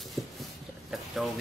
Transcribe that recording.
ចាក់ទឹកចូល។